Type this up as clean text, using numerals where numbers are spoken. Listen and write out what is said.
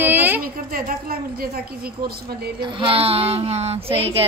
10वीं करते दाखला मिल जाता, किसी कोर्स में ले ले। हाँ, हाँ, सही कह।